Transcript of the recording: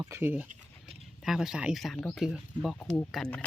คือ ถ้าภาษาอีสานก็คือบ่คู่กันนะ